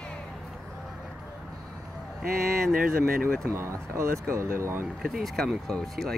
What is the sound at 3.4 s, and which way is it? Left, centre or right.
Speech, right.